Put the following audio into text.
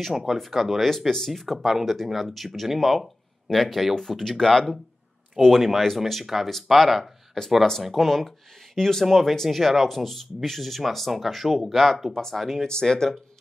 Uma qualificadora específica para um determinado tipo de animal, né, que aí é o furto de gado, ou animais domesticáveis para a exploração econômica, e os semoventes em geral, que são os bichos de estimação, cachorro, gato, passarinho, etc.